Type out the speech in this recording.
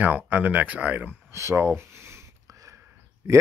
Count on the next item. So, yeah.